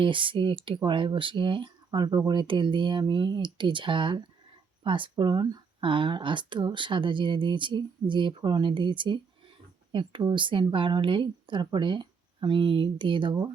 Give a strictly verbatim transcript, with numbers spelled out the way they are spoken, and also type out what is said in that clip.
এসছি একটি কড়াই বসিয়ে অল্প করে তেল দিয়ে আমি একটি ঝাল, পাঁচফোড়ন আর আস্ত সাদা জিরে দিয়েছি, দিয়ে ফোড়নে দিয়েছি। একটু সেন্ট বার হলেই তারপরে আমি দিয়ে দেবো।